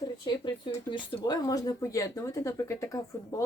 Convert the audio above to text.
Речей працюють між собою, можна поєднувати, наприклад, така футболка.